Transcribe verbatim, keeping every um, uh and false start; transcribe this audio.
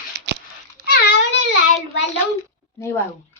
આવડે લાલ વાલો. નહીં વાળું.